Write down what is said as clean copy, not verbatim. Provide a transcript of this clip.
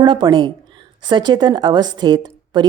पूर्णपणे सचेतन अवस्थेत.